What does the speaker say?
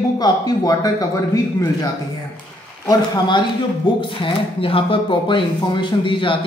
Book आपकी water cover भी मिल जाती है। और हमारी जो बुक्स हैं यहाँ पर प्रॉपर इंफॉर्मेशन दी जाती।